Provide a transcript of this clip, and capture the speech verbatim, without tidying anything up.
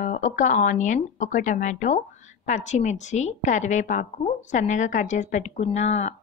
ఒక ఆనియన్, ఒక టమాటో, పచ్చిమిర్చి, కరివేపాకు, సన్నగా కట్ చేసి పెట్టుకున్న.